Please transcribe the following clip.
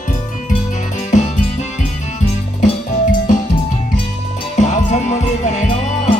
สาวชลบุรีไปไหนเนาะ?